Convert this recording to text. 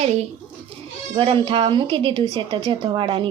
ગરમ થવા મૂકી દીધું છે. તો જો ધવાડાની.